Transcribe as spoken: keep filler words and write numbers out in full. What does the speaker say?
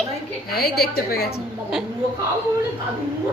এই দেখতে পেয়ে গেছে। খাবো বলে দাদু।